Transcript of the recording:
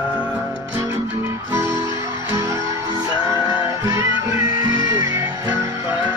Sa hindi.